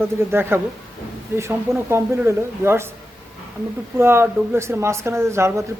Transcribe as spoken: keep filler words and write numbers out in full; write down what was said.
আপনাদেরকে দেখাবো। এই সম্পূর্ণ কমপ্লিট হলো ভিউয়ার্স। আমি একটু পুরো ডুপ্লেক্সের মাঝখানে যে ঝাড়বাতির।